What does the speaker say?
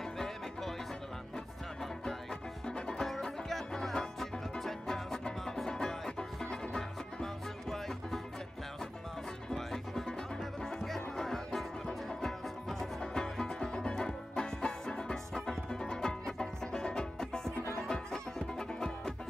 Bear me boys in the land of time all day. Before I forget my home to love 10,000 miles away, 10,000 miles away, 10,000 miles away. I'll never forget my home to love 10,000 miles away.